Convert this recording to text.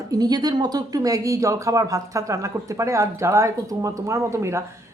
নিজেদের মতো একটু ম্যাগি, জলখাবার, ভাত টাত রান্না করতে পারে। আর যারা এরকম তোমার মতো মেয়েরা।